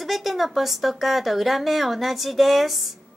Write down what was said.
すべてのポストカード裏面同じです。